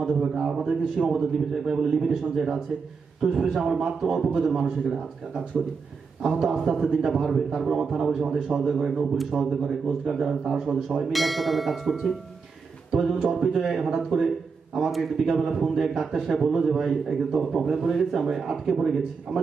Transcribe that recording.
আমাদের হয়ে ওঠে। আর আমাদেরকে সীমাবদ্ধ লিমিটেশন বলে লিমিটেশন যেটা আছে, টুরিস্ট পুলিশে আমরা মাত্র অল্প কজন মানুষ এখানে আজকে কাজ করি। হয়তো আস্তে আস্তে দিনটা বাড়বে। তারপর আমার থানা পুলিশ আমাদের সহযোগিতা করে, নৌ পুলিশ সহযোগিতা করে, কোস্টগার্ড যারা তারা সহযোগিতা, সবাই মিলে একসাথে আমরা কাজ করছি। তবে যখন চরবিজয়ে হঠাৎ করে আমাকে একটু বিকালবেলা ফোন দিয়ে এক ডাক্তার সাহেব বললো যে ভাই একদম তো প্রবলেম পড়ে গেছে, আমরা আটকে পড়ে গেছি। আমরা।